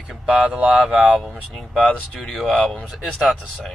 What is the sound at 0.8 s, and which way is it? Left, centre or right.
Speech, centre.